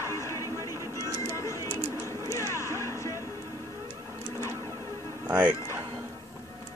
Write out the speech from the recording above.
Alright.